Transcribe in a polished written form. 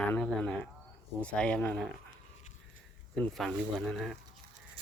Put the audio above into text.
านครับนั่นนะดูไซส์ครับนั่นนะ ขึ้นฝั่งดีกว่านั่นนะ